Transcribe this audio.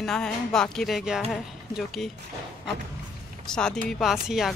है, बाकी रह गया है, जो कि अब शादी भी पास ही आ।